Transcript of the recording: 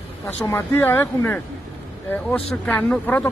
Τα σωματεία έχουν ως πρώτο